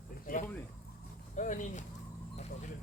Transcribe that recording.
ที่ผมนี่ เออ นี่นี่ เอาตัวที่เป็น